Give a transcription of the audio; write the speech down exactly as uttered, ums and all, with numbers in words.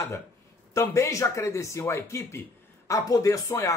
Também já credenciam a equipe a poder sonhar.